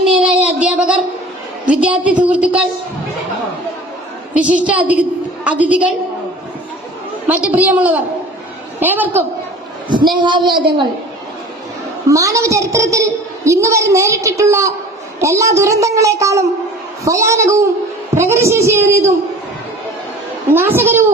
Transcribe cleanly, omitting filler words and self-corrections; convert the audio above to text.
ആദരണീയരായ അധ്യാപകർ, വിദ്യാർത്ഥി സുഹൃത്തുക്കൾ, വിശിഷ്ട അതിഥികൾ, മറ്റ് പ്രിയമുള്ളവർ, ഏവർക്കും സ്നേഹാഭിവാദ്യങ്ങൾ. മാനവ ചരിത്രത്തിൽ ഇന്ന് വരെ നേരിട്ടിട്ടുള്ള എല്ലാ ദുരന്തങ്ങളെക്കാളും ഭയാനകവും പ്രഹരശേഷിയേറിയതും നാശകരവും.